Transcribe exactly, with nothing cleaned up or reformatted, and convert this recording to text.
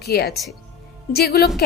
লুকিয়ে আছে, যেগুলো।